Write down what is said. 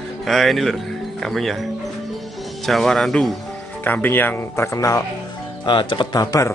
Nah, ini lur kambingnya Jawarandu, kambing yang terkenal cepat babar.